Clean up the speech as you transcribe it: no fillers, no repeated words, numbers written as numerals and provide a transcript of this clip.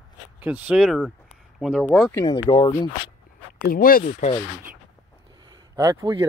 Consider when they're working in the garden is weather patterns. After we get